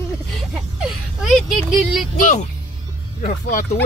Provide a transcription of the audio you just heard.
Whoa! You're gonna fall out the window.